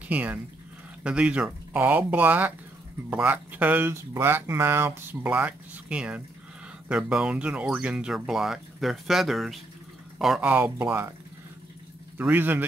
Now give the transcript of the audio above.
Kin. Now these are all black, black toes, black mouths, black skin. Their bones and organs are black. Their feathers are all black. The reason